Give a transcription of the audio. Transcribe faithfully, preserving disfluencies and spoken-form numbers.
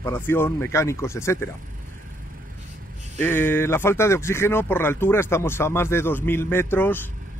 Reparación, mecánicos, etcétera. Eh, la falta de oxígeno por la altura, estamos a más de dos mil metros.